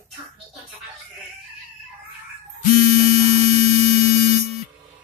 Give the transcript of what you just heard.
Talk me into actually.